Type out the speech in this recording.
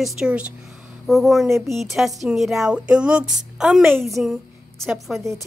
Sisters, we're going to be testing it out. It looks amazing, except for the